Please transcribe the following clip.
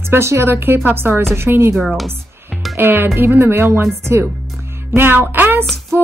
Especially other K-pop stars or trainee girls, and even the male ones too. Now, as for